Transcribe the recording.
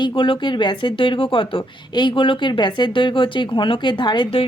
এই গোলকের ব্যাসের দৈর্ঘ্য কত? এই গোলকের ব্যাসের দৈর্ঘ্য হচ্ছে এই ঘনকের ধারের দৈর্ঘ্য।